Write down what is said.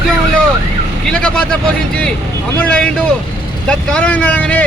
ఉద్యమంలో కీలక పాత్ర పోషించి అమరుడయ్యిండు. తత్కారణంగానే.